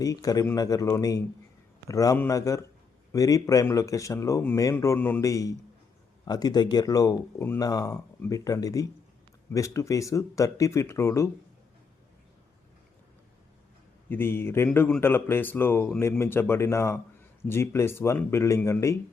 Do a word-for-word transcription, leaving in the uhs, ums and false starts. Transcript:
కరీంనగర్లోని Ramnagar very prime లొకేషన్లో main road నుండి అతి దగ్గరలో ఉన్న బిట్ అండి ఇది. West face thirty feet road. ఇది రెండు గుంటల ప్లేస్లో నిర్మించబడిన G plus one building అండి.